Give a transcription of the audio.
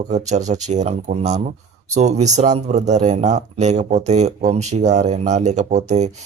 ఒక చర్చ చేయాలనుకున్నాను. సో విశ్రాంత్ బ్రదర్ అయినా, లేకపోతే వంశీ గారైనా, లేకపోతే